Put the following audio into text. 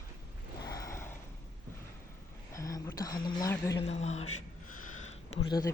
Hemen burada hanımlar bölümü var. Burada da